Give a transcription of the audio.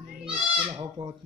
Pula hopot.